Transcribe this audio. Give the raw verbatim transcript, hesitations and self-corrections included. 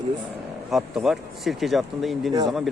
hattı var. Sirkeci hattında indiğiniz zaman